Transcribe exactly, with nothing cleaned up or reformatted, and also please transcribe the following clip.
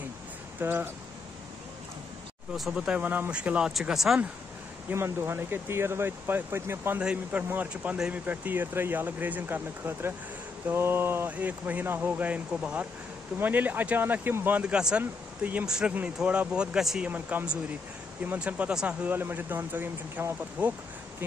तो ओसो बह तۄہہِ वनान मुश्किलात چھِ گژھان یِمن دۄہن۔ أکیٛاہ تیٖر وٲتۍ پٔتمہِ پنٛدہٲیمہِ پٮ۪ٹھ، مارچہِ پنٛدہٲیمہِ پٮ۪ٹھ تیٖر ترٛٲے یَلہٕ گرٛیزِنٛگ کرنہٕ خٲطرٕ۔ تو ایک مہینہ ہو گیا ان کو باہر۔ تہٕ وۄنۍ ییٚلہِ اچانک یِم بنٛد گژھن تہٕ یِم شرٛنکنٕے تھوڑا بہت گژھِ یِمن کمزوٗری، یِمن چھَنہٕ پَتہٕ آسان ہٲل، یِمن چھِ دۄن ژۄن، یِم چھِنہٕ کھٮ۪وان پَتہٕ ہوٚکھ۔